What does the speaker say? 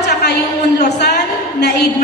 Tsaka yung Lozan na aid.